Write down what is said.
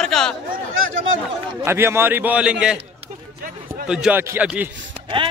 का अभी हमारी बॉलिंग है तो जाकी अभी।